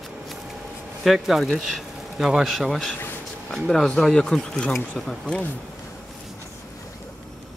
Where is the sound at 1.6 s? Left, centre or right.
Centre.